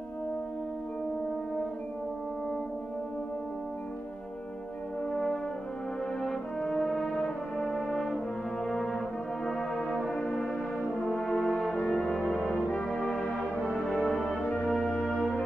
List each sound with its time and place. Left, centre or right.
5.1 s brass instrument: centre
7.2 s brass instrument: left
7.6 s brass instrument: centre
10.1 s music: left
10.9 s brass instrument: centre
11.8 s music: centre
12.8 s brass instrument: centre
14.6 s music: centre